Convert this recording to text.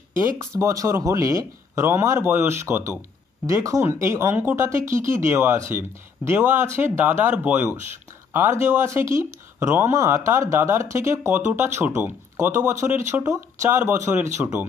X বছর হলে রমার বয়স কত? দেখুন এই অঙ্কটাতে কি কি দেওয়া আছে। দেওয়া আছে দাদার বয়স, আর দেওয়া আছে কি রমা তার দাদার থেকে কতটা ছোট, কত বছরের ছোট, 4 বছরের ছোট।